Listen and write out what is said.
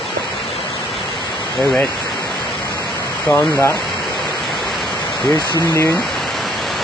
Evet. Şu anda Yeşilliğin.